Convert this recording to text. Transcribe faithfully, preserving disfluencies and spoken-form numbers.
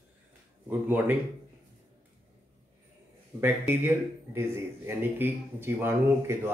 Good morning. Bacterial disease यानी कि जीवाणुओं के द्वारा।